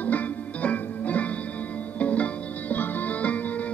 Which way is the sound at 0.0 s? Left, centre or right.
Left.